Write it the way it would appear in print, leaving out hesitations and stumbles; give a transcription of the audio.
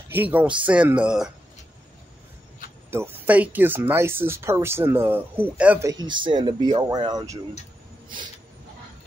He gonna send the fakest, nicest person, whoever he send to be around you.